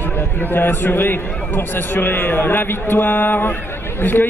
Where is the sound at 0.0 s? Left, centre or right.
Left.